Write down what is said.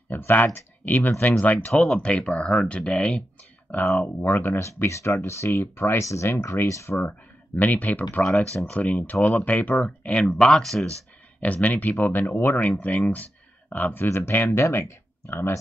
In fact, even things like toilet paper, I heard today, we're going to be starting to see prices increase for many paper products, including toilet paper and boxes, as many people have been ordering things through the pandemic. I